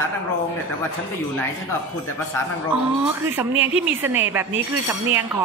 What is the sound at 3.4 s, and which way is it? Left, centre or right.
Speech, centre.